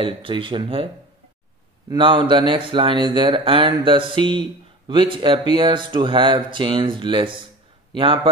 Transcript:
Alliteration है। Now the next line is there, and the sea which appears to have changed less. यहाँ पर।